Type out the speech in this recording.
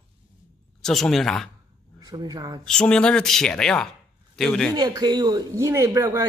这说明啥？说明啥？说明它是铁的呀，对不对？阴的可以用，阴的不要管。